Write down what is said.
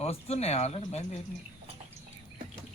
వస్తున్నాయి, ఆల్రెడీ బయలుదేరినాయి.